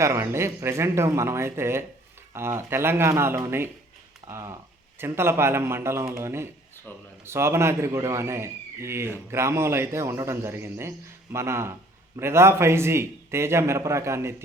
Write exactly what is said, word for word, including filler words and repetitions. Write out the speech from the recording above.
నమస్కారం అండి. ప్రజెంట్ మనమైతే ఆ, తెలంగాణలోని ఆ, చింతలపాలెం మండలంలోని శోభనాద్రిగూడెం అనే ఈ గ్రామంలో అయితే ఉండటం జరిగింది. మన మృదా ఫైజీ తేజ మిరపరకాన్ని.